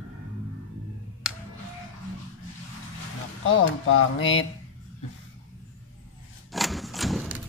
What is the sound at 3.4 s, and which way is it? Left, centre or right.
Speech, left.